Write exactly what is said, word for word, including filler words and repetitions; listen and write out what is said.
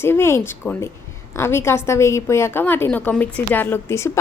వేయించుకోండి. అవి కాస్త వేగిపోయాక వాటిని ఒక మిక్సీ జార్లోకి తీసి.